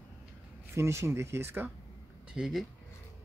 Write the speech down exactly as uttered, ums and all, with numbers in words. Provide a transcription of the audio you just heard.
Finishing देखिए इसका, ठीक है।